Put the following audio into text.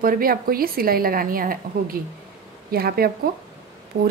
ऊपर भी आपको ये सिलाई लगानी होगी। यहाँ पे आपको पूरी।